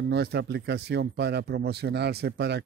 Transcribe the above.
Nuestra aplicación para promocionarse, para